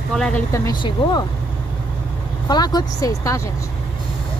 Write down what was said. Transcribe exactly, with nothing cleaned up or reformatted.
O colega ali também chegou. Vou falar uma coisa pra vocês, tá, gente?